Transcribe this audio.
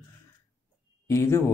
இது.